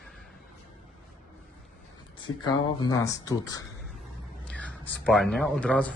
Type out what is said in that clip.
Цікаво, в нас тут спальня одразу.